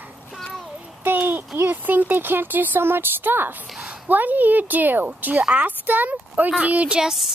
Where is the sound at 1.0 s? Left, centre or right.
Right.